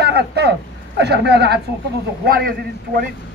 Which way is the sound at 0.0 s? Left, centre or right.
Right.